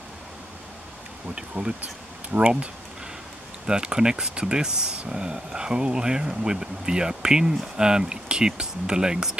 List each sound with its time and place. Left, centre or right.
1.3 s speech: centre